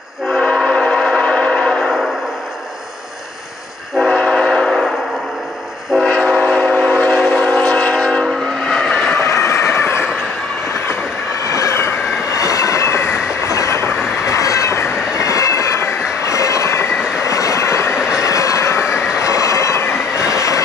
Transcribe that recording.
(no speech)